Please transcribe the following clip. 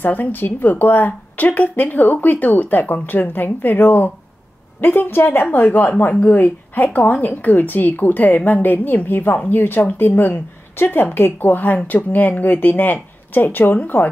6 tháng 9 vừa qua, trước các tín hữu quy tụ tại quảng trường Thánh Phêrô. Đức Thánh Cha đã mời gọi mọi người hãy có những cử chỉ cụ thể mang đến niềm hy vọng như trong tin mừng trước thảm kịch của hàng chục ngàn người tị nạn chạy trốn khỏi.